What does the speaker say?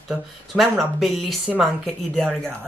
Secondo me è una bellissima anche idea regalo.